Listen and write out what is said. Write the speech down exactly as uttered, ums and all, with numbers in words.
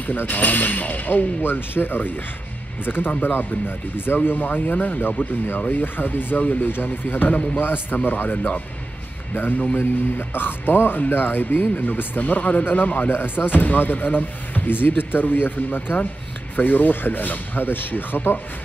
ممكن أتعامل معه؟ أول شيء أريح. إذا كنت عم بلعب بالنادي بزاوية معينة لابد أني أريح هذه الزاوية اللي إجاني فيها الألم وما أستمر على اللعب، لأنه من أخطاء اللاعبين أنه بيستمر على الألم على أساس أنه هذا الألم يزيد التروية في المكان فيروح الألم. هذا الشيء خطأ.